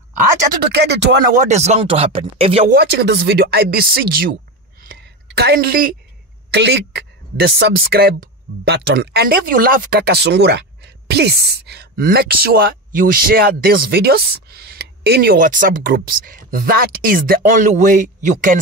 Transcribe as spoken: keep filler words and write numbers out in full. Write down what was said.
Acha tu tuketi tuone what is going to happen. If you're watching this video, I beseech you, kindly click the subscribe button. And if you love Kaka Sungura, please make sure you share these videos in your WhatsApp groups. That is the only way you can.